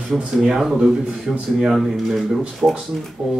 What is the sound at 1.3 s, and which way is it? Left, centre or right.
Speech, right.